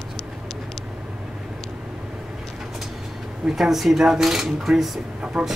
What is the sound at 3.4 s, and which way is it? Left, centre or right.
Speech, centre.